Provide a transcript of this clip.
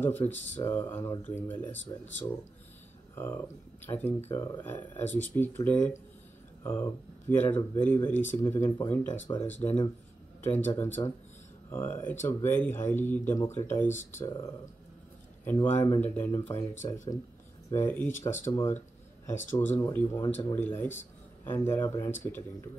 Other fits are not doing well as well. So I think as we speak today, we are at a very, very significant point as far as denim trends are concerned. It's a very highly democratized environment that denim finds itself in, where each customer has chosen what he wants and what he likes, and there are brands catering to it.